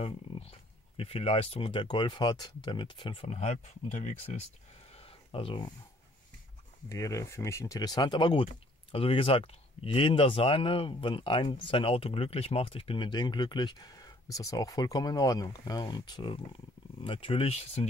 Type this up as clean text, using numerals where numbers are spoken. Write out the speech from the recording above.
Wie viel Leistung der Golf hat, der mit 5,5 unterwegs ist. Also wäre für mich interessant, aber gut. Also wie gesagt, jeden das seine, wenn ein sein Auto glücklich macht, ich bin mit denen glücklich, ist das auch vollkommen in Ordnung. Ja, und natürlich sind